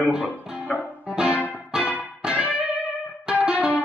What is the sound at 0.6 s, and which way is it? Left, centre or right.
Music, right.